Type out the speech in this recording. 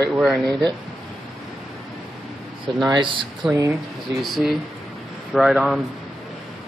Right where I need it. It's a nice clean, as you can see, it's right on.